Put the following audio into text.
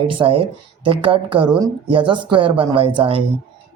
आहेत ते कट करून याचा स्क्वेअर बनवायचा आहे.